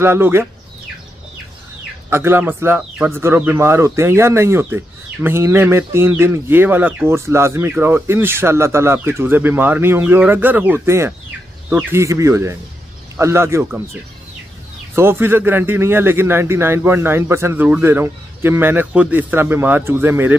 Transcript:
हल हो गया। अगला मसला, फ़र्ज़ करो बीमार होते हैं या नहीं होते, महीने में 3 दिन ये वाला कोर्स लाजमी कराओ, इंशाअल्लाह ताला आपके चूज़े बीमार नहीं होंगे, और अगर होते हैं तो ठीक भी हो जाएंगे अल्लाह के हुक्म से। 100% गारंटी नहीं है, लेकिन 99.9% ज़रूर दे रहा हूँ कि मैंने खुद इस तरह बीमार चूज़े मेरे।